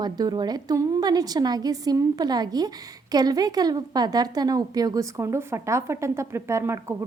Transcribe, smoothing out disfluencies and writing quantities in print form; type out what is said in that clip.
ಮದ್ದೂರು ವಡೆ ತುಂಬಾ ಚೆನ್ನಾಗಿ ಸಿಂಪಲಾಗಿ ಕೆಲವೇ ಕೆಲವು ಪದಾರ್ಥನ ಉಪಯೋಗಿಸ್ಕೊಂಡು ಫಟಾಫಟ್ ಅಂತ ಪ್ರಿಪೇರ್ ಮಾಡ್ಕೊಬಿಟ್ಟು.